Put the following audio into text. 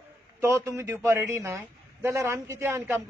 तो तुमी दिवपा रेडी नाय जाल्यार आमी कितें आनी काम.